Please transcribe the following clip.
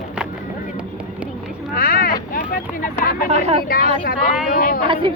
In English mo. Ah, Dapat pinasama niyo. Daw, sabi mo. Kasi.